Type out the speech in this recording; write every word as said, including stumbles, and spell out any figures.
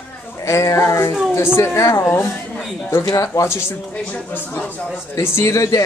And they're sitting at home, looking at, watching some. They see their dad.